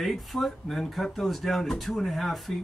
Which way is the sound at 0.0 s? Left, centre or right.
Centre.